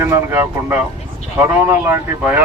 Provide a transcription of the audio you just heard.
కాకుండా కరోనా లాంటి.